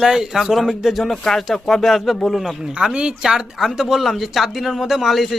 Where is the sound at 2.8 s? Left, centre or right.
Centre.